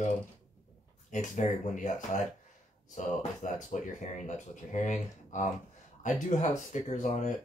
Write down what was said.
It's very windy outside, so if that's what you're hearing, that's what you're hearing. I do have stickers on it.